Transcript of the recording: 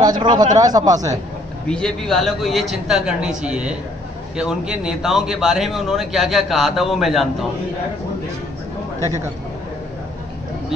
राजभर को खतरा है सपा से। बीजेपी वालों को ये चिंता करनी चाहिए कि उनके नेताओं के बारे में उन्होंने क्या क्या कहा था वो मैं जानता हूँ। क्या क्या कहा?